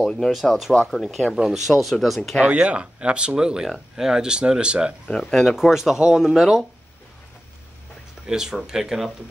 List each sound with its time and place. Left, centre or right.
0.3 s speech: centre
2.4 s speech: right
5.3 s speech: centre
5.7 s speech: centre
8.3 s speech: centre